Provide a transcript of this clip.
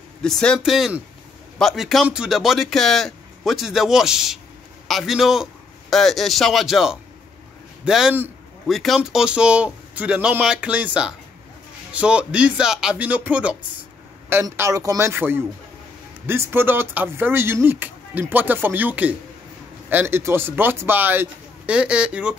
The same thing, but we come to the body care, which is the wash, Aveeno shower gel. Then we come also to the normal cleanser. So these are Aveeno products, and I recommend for you. These products are very unique, imported from UK, and it was brought by AA Europe.